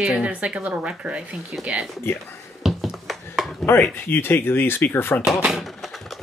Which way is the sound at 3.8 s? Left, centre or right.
Left.